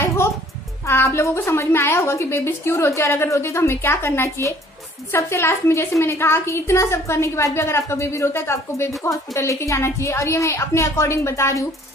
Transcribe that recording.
I hope आप लोगों को समझ में आया होगा कि बेबीज क्यों रोते हैं और अगर रोते तो हमें क्या करना चाहिए। सबसे लास्ट में जैसे मैंने कहा कि इतना सब करने के बाद भी अगर आपका बेबी रोता है तो आपको बेबी को हॉस्पिटल लेके जाना चाहिए। और ये मैं अपने अकॉर्डिंग बता रही हूँ।